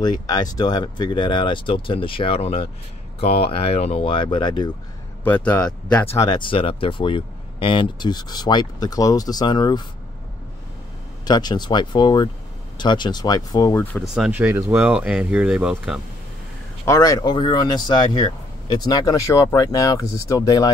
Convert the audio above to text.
I still haven't figured that out. I still tend to shout on a call. I don't know why, but I do. But that's how that's set up there for you. And to swipe to close the sunroof, touch and swipe forward, touch and swipe forward for the sunshade as well. And here they both come. All right, over here on this side here, it's not going to show up right now because it's still daylight.